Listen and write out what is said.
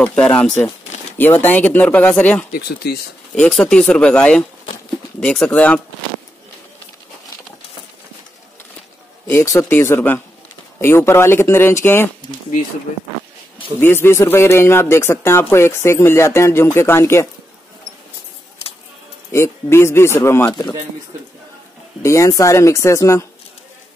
पे आराम से। ये बताएं कितने रुपए का सर ये? 130। 130 रुपए का ये देख सकते हैं आप, 130 रुपए। ये ऊपर वाले कितने रेंज के हैं? 20 रुपए। 20-20 रुपए की रेंज में आप देख सकते हैं, आपको एक से एक मिल जाते हैं झुमके कान के, एक 20-20 रुपए मात्र। डिजाइन सारे मिक्स है इसमें।